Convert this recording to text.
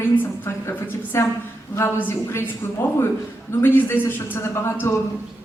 Українцем, фахівцем в галузі українською мовою, ну, мені здається, що це набагато.